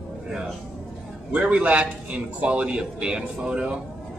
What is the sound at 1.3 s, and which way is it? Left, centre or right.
A man's voice, centre.